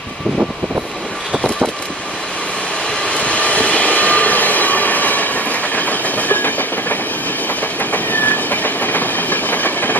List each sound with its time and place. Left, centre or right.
3.1 s train: left